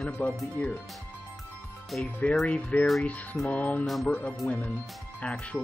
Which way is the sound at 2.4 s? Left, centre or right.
Left.